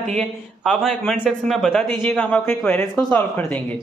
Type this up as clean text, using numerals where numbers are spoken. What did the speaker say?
है, आप हमें कमेंट सेक्शन में बता दीजिएगा, हम आपके क्वेरीज को सॉल्व कर देंगे।